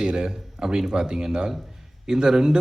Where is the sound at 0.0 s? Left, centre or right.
Right.